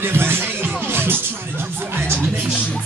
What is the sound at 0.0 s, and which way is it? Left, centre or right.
Music, right.